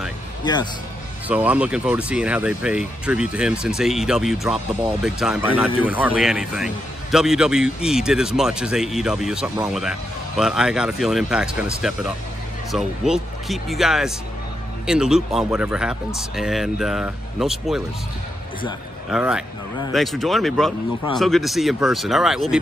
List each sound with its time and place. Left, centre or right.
0.4 s speech: centre
1.3 s a man's voice: centre
19.0 s a man's voice: centre